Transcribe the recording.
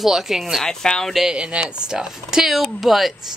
Looking, I found it and that stuff too, but